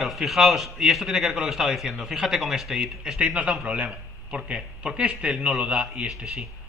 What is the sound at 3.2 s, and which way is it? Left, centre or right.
A man's voice, right.